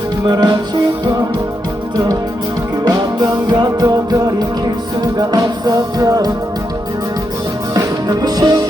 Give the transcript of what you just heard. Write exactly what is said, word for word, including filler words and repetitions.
멀어지고 또 그 어떤 것도 돌이킬 수가 없어도 눈부신.